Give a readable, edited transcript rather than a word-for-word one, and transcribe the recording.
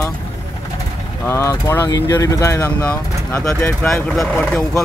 कोणाक injury B कांय जावंक ना. आतां ते ट्राय करतात परतें उखल.